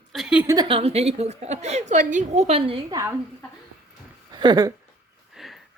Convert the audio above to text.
ถามอะไรอยู่คะคนยิ่งอ้วนยิ่งถาม